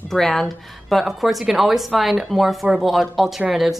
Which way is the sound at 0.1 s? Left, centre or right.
Centre.